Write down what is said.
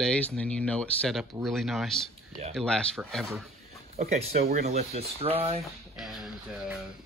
Days, and then you know it's set up really nice. Yeah. It lasts forever. Okay, so we're gonna let this dry and